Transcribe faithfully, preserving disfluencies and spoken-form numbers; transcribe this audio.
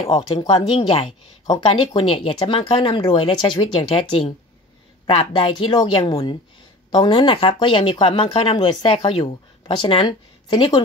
ออกถึงความยิ่งใหญ่ของการที่คุณเนี่ยอยากจะมั่งคั่งร่ำรวยและใช้ชีวิตอย่างแท้จริง ตราบใดที่โลกยังหมุน ตรงนั้นนะครับก็ยังมีความมั่งคั่งร่ำรวยแทรกเขาอยู่ เพราะฉะนั้นสิ่งที่คุณ